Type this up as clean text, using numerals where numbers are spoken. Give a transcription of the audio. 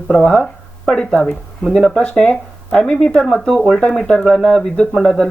ಪ್ರವಾಹ ಪಡಿತಾವೆ. ಮುಂದಿನ ಪ್ರಶ್ನೆ, ಅಮಿಮೀಟರ್ ಮತ್ತು ವೋಲ್ಟಮೀಟರ್ಗಳನ್ನು ವಿದ್ಯುತ್ ಮಂಡಲದಲ್ಲಿ.